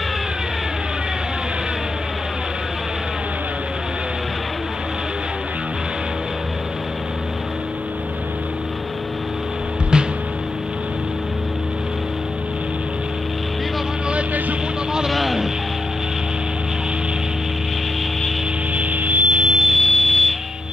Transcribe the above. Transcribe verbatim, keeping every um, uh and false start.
¡Viva Manolete y su puta madre!